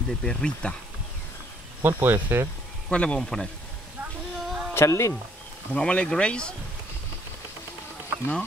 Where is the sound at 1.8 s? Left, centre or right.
Right.